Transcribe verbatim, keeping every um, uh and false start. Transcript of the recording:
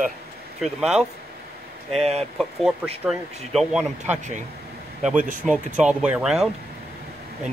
Through the mouth, and put four per stringer because you don't want them touching. That way the smoke gets all the way around. And